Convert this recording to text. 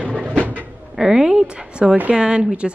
All right, so again, we just